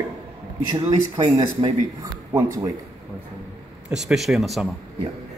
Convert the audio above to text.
You should at least clean this maybe once a week. Especially in the summer. Yeah.